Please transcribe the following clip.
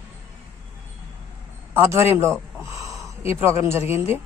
ఆధ్వర్యంలో ఈ ప్రోగ్రాం జరిగింది.